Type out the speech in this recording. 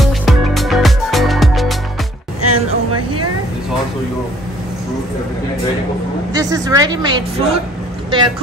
And over here, This also your fruit, everything ready for fruit. This is ready-made food. They are.